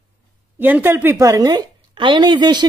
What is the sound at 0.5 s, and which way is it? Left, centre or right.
Speech, right.